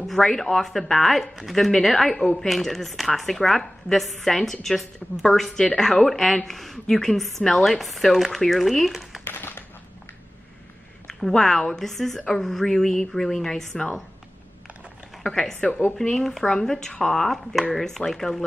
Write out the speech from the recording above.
Right off the bat, the minute I opened this plastic wrap, the scent just bursted out and you can smell it so clearly. Wow, this is a really, really nice smell. Okay, so opening from the top, there's like a